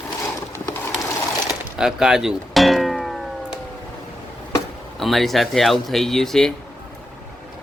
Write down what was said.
આ કાજુ. અમારી સાથે આવું થઈ ગયું છે.